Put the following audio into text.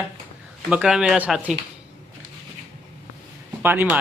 बकरा मेरा साथी, पानी मार।